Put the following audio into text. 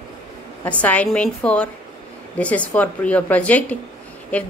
Assignment for, this is for your project. If